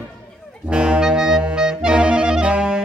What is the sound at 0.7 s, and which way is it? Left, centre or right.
Clarinet, centre.